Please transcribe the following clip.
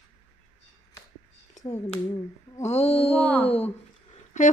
这个牛哦，还有。